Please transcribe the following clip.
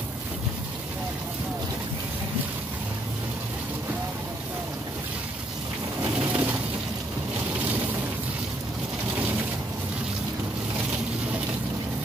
(no speech)